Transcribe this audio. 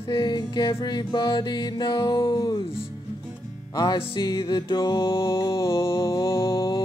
Think everybody knows. I see the door.